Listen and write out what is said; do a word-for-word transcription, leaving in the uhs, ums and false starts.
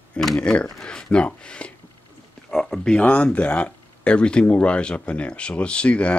in the air. Now, uh, beyond that, everything will rise up in the air. So let's see that.